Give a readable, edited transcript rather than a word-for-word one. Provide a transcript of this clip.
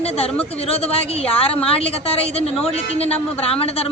ಧರ್ಮಕ್ಕೆ ವಿರೋಧವಾಗಿ ಯಾರು ಮಾಡ್ಲಿಕತ್ತಾರ ಇದನ್ನು ನೋಡ್ಲಿಕ್ಕೆ ಇನ್ನು ನಮ್ಮ ಬ್ರಾಹ್ಮಣ ಧರ್ಮ.